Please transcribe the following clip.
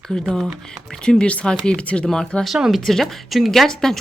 Kırda. Bütün bir sayfayı bitirdim arkadaşlar ama bitireceğim. Çünkü gerçekten çok